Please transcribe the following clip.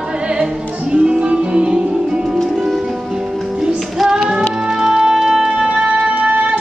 Sì.